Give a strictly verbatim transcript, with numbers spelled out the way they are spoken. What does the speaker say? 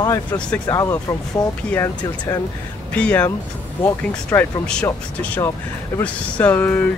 Five or six hours from four p m till ten p m walking straight from shops to shop. It was so.